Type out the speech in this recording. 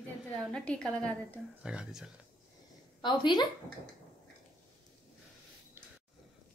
इधर आओ ना, टीका लगा देते हैं। लगा दे चल। आओ फिर।